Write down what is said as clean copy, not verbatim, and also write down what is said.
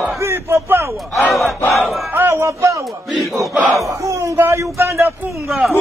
People power. Our power. Our power. People power. Kunga Uganda kunga.